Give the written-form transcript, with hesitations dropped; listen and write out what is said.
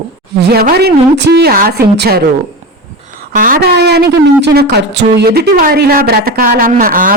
ఎవరి నుంచి ఆశించరు. ఆదాయానికి మించిన ఖర్చు, ఎదుటి వారిలా బ్రతకాలన్న.